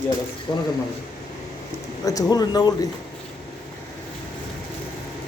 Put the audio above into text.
আচ্ছা, হলুদ না বলটি।